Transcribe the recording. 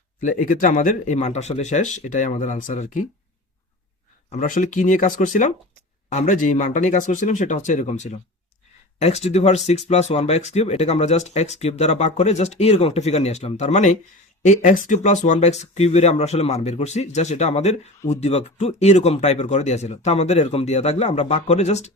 তাহলে এক্ষেত্রে আমাদের এই মানটা আসলে শেষ, এটাই আমাদের আনসার আর কি। আমরা আসলে কি নিয়ে কাজ করছিলাম? আমরা যে মানটা নিয়ে কাজ করছিলাম সেটা হচ্ছে এরকম ছিল, x to the power six plus one by x cube। এটাকে আমরা just x cube দ্বারা ভাগ করে জাস্ট এইরকম একটা ফিগার নিয়ে আসলাম। তার মানে এই x cube plus one by x কিউবের আমরা আসলে মান বের করছি। জাস্ট এটা আমাদের উদ্দীপক একটু এরকম টাইপের করে দেওয়া ছিল। তা আমাদের এরকম দেওয়া থাকলে আমরা ভাগ করে জাস্ট।